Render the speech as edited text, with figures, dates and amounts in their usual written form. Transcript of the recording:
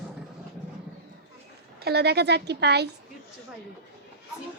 খেলো, দেখা যাক কি পাই।